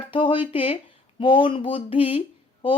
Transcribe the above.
হইতে মন, বুদ্ধি ও।